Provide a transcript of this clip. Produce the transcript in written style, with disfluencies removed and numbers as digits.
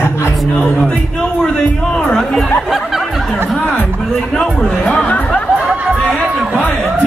I know, they know where they are. I mean, I granted they're high, but they know where they are. They had to buy a